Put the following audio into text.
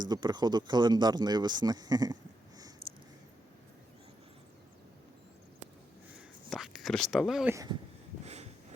До приходу календарної весни. Так, кришталевий.